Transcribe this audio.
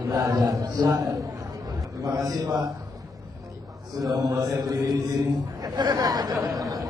Belajar. Silakan. Terima kasih, Pak, sudah membuat saya berdiri di sini.